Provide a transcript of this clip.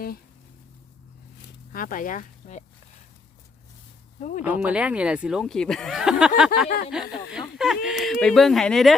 หาป่ายะ เอามือแรกนี่แหละสิลงคลิป ไปเบิ่งให้ในเด้อ